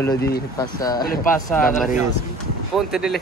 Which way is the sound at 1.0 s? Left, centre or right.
Left.